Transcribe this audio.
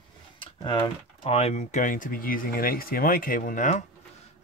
I'm going to be using an HDMI cable now.